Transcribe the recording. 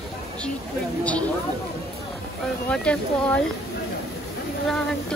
G20 और waterfall. 1 2।